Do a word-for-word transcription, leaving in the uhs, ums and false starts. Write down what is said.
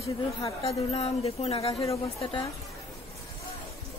শুধু হাতটা ধুলাম, দেখুন আকাশের অবস্থাটা।